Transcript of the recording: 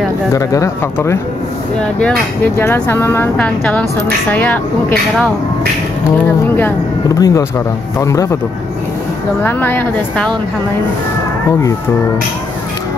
Gara-gara faktornya? Ya, dia jalan sama mantan calon suami saya, Ungke Berau. Dia udah meninggal. Udah meninggal sekarang. Tahun berapa tuh? Belum lama ya, udah setahun sama ini. Oh gitu.